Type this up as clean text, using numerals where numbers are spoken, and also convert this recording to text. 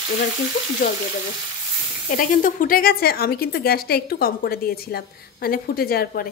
এবার কিন্তু জল দিয়ে দেবো। এটা কিন্তু ফুটে গেছে, আমি কিন্তু গ্যাসটা একটু কম করে দিয়েছিলাম, মানে ফুটে যাওয়ার পরে।